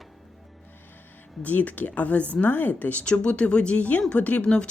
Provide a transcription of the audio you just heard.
Дітки, а ви знаєте, що бути водієм потрібно